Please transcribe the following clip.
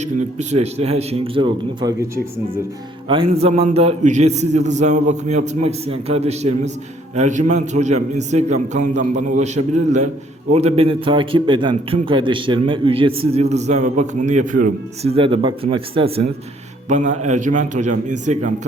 Günlük bir süreçte her şeyin güzel olduğunu fark edeceksinizdir. Aynı zamanda ücretsiz yıldızname bakımı yaptırmak isteyen kardeşlerimiz Ercüment Hocam Instagram kanalından bana ulaşabilirler. Orada beni takip eden tüm kardeşlerime ücretsiz yıldızname bakımını yapıyorum. Sizler de baktırmak isterseniz bana Ercüment Hocam Instagram